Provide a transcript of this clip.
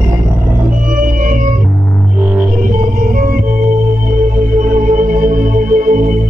(no speech)